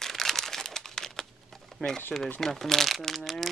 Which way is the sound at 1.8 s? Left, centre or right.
Centre.